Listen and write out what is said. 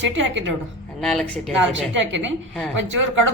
ಸೀಟಿ ಹಾಕಿ ನೋಡು. 4 ಸೀಟಿ. 4 ಸೀಟಿ ಹಾಕಿನಿ. ಒಂಚೂರು ಕಡುಬು.